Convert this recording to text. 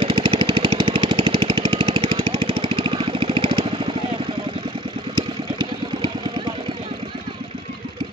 (no speech)